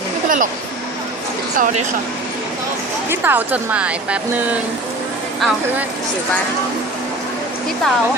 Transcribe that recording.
ไม่เป็นไรหรอก สวัสดีค่ะ พี่เต๋าจดหมายแป๊บนึง เอาถือไป พี่เต๋า